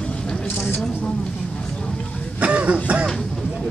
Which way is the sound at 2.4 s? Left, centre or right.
Right.